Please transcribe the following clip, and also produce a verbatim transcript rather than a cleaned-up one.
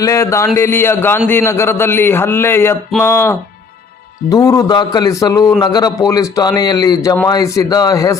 ದಾಂಡೇಲಿಯ ಗಾಂಧಿನಗರದಲ್ಲಿ ಹಲ್ಲೆ ಯತ್ನ, ದೂರು ದಾಖಲಿಸಲು ನಗರ ಪೊಲೀಸ್ ಠಾಣೆಯಲ್ಲಿ ಜಮಾಯಿಸಿದ.